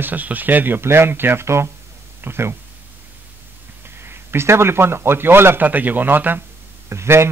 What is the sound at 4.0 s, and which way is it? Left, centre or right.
Speech, right.